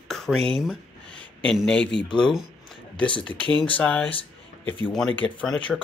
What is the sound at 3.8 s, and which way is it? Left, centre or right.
Speech, centre.